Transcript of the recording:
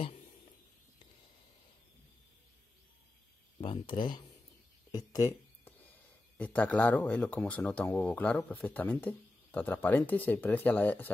Van tres. Este está claro, ¿veis cómo se nota un huevo claro perfectamente? Está transparente, se